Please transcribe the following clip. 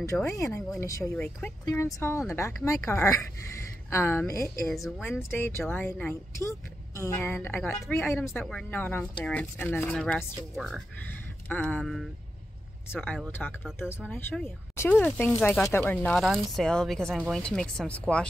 Joy, and I'm going to show you a quick clearance haul in the back of my car. It is Wednesday, July 19th, and I got three items that were not on clearance, and then the rest were. So I will talk about those when I show you. Two of the things I got that were not on sale because I'm going to make some squash